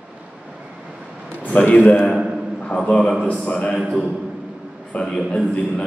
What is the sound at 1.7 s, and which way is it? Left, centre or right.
A man's voice, left.